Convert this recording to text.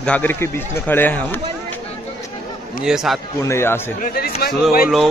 घाघरी के बीच में खड़े हैं हम। ये 7 कुंड है यहाँ से। तो लोग।